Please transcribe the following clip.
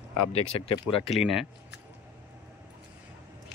आप देख सकते हैं पूरा क्लीन है।